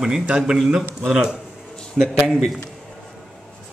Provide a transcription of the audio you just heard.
பண்ணி டேங்க் பண்ணிலேருந்து முதல் நாள் இந்த டேங்க் பீட்.